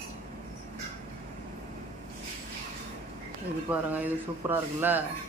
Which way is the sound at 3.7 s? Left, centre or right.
Centre.